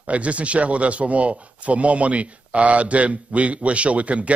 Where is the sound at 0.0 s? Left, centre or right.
Right.